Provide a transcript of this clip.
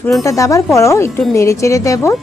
ফোড়নটা দেওয়ার পরও একটু নেড়ে চেড়ে দেব।